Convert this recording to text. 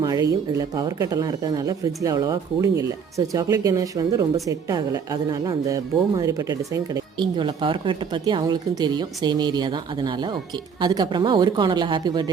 மழையும் இதில் பவர் கட்டெல்லாம் இருக்கிறதுனால ஃப்ரிட்ஜில் அவ்வளோவா கூலிங் இல்லை. So chocolate ganache வந்து ரொம்ப செட் ஆகலை. அதனால அந்த போ மாதிரிப்பட்ட டிசைன் கிடையாது. இங்கே உள்ள பவர் கட்டை பற்றி அவங்களுக்கும் தெரியும், சேம் ஏரியா தான், அதனால ஓகே. அதுக்கப்புறமா ஒரு கார்னரில் ஹாப்பி பர்த்டே.